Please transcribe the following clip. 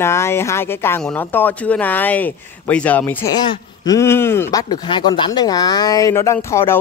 Này, hai cái càng của nó to chưa này. Bây giờ mình sẽ bắt được hai con rắn đây này. Nó đang thò đầu.